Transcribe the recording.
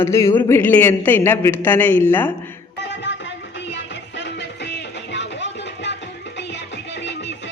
ಮೊದಲು ಇವ್ರು ಬಿಡಲಿ ಅಂತ ಇನ್ನೂ ಬಿಡ್ತಾನೇ ಇಲ್ಲ.